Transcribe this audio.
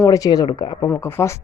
കൂടെ ചെയ്ത് കൊടുക്കുക. അപ്പോൾ നമുക്ക് ഫസ്റ്റ്